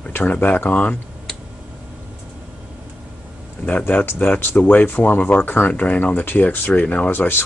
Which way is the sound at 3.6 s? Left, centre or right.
Left.